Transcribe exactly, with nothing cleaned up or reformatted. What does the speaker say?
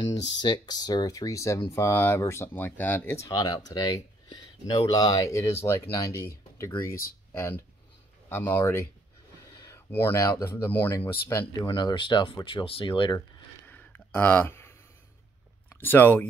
Six or three seven five or something like that. It's hot out today. No lie, it is like ninety degrees and I'm already worn out. The, the morning was spent doing other stuff, which you'll see later. Uh, so.